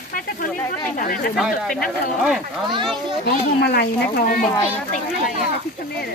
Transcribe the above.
ไม่แต่เขาเรียกว่าติดอะไรนะถ้าเกิดเป็นนักร้อง ของพวงมาลัยนักร้องบอก ติดอะไรอะ